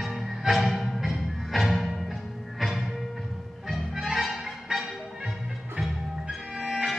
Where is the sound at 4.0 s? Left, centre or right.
Centre.